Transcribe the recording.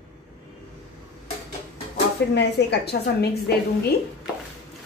और फिर मैं इसे एक अच्छा सा मिक्स दे दूंगी।